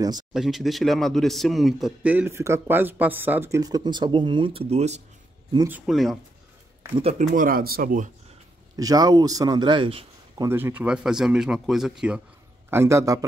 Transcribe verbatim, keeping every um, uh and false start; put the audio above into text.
A gente deixa ele amadurecer muito, até ele ficar quase passado, que ele fica com um sabor muito doce, muito suculento, muito aprimorado o sabor. Já o San Andreas, quando a gente vai fazer a mesma coisa aqui, ó, ainda dá pra